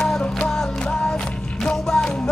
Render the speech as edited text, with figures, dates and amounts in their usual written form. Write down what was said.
Of my life, nobody.